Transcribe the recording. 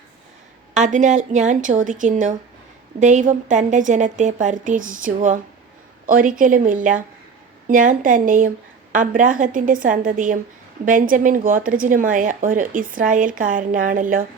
അതിനാൽ ഞാൻ ചോദിക്കുന്നു, ദൈവം തന്റെ ജനത്തെ പരിത്യജിച്ചുവോ? ഒരിക്കലുമില്ല. ഞാൻ തന്നെയും അബ്രാഹത്തിന്റെ സന്തതിയും ബെഞ്ചമിൻ ഗോത്രജനുമായ ഒരു ഇസ്രായേൽക്കാരനാണല്ലോ.